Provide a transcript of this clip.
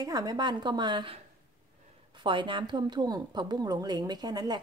ค่ะแม่บ้านก็มา ฝอยน้ำท่วมทุ่งผักบุ้งหลงเหลงไม่แค่นั้นแหละ